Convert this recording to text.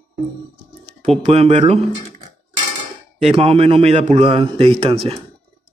Pueden verlo. Es más o menos media pulgada de distancia.